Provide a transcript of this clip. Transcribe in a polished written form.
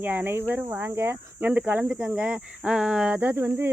அனைவரும் வாங்க, வந்து கலந்துக்கங்க. அதாவது வந்து.